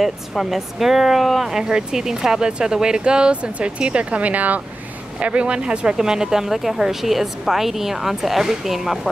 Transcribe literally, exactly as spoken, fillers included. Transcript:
It's for Miss Girl. I heard teething tablets are the way to go since her teeth are coming out. Everyone has recommended them. Look at her. She is biting onto everything, my poor.